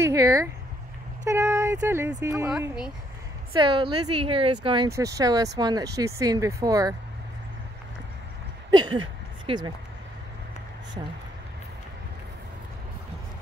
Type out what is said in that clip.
Here. Ta-da, it's a Lizzie. Hello, me. So Lizzie here is going to show us one that she's seen before. Excuse me. So.